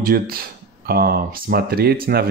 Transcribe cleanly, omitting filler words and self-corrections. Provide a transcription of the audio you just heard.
Будет смотреть на.